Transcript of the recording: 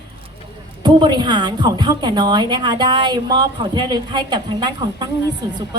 ผู้บริหารของเถ้าแก่น้อยนะคะ ได้มอบของที่ระลึกให้กับทางด้านของตั้งยี่สุนซูเปอร์